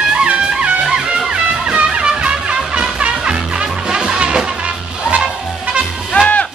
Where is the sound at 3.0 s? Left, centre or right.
Right.